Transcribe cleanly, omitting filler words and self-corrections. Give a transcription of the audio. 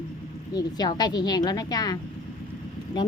นี่เขียวใกล้สิแห้งแล้วนะจ้า เดี๋ยว